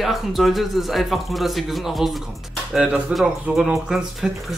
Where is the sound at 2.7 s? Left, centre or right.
Right.